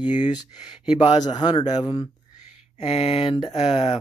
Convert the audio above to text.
Use. He buys 100 of them, and